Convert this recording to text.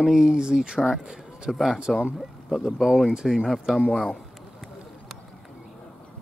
An easy track to bat on, but the bowling team have done well.